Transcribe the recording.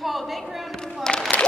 Call a big round of applause.